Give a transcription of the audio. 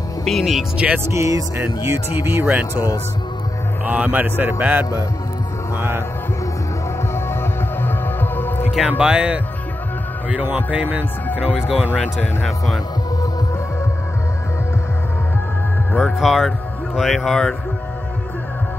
Phoenix Jet Skis and UTV Rentals. I might have said it bad, but if you can't buy it or you don't want payments, you can always go and rent it and have fun. Work hard, play hard.